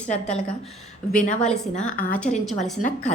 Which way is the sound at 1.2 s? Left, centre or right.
Left.